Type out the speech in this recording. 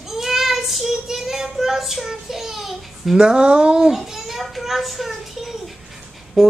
Yeah, she didn't brush her teeth. No? I didn't brush her teeth. Well,